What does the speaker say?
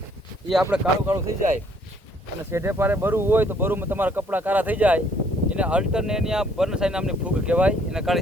એ આપણે કાળું કાળું થઈ જાય અને શેઢે પારે બરું હોય તો બરુમાં તમારા કપડાં કાળા થઈ જાય. એને અલ્ટરનેનિયા બર્નસાઈ નામની ફૂગ કહેવાય. એને કાળી.